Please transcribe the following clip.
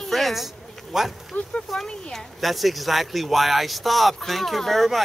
Friends. What? Who's performing here? That's exactly why I stopped. Thank you very much.